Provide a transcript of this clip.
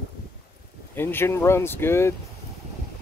Engine runs good.